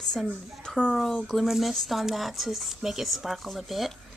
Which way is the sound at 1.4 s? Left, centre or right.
Centre.